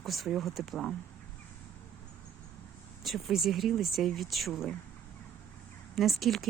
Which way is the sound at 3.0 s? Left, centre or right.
Centre.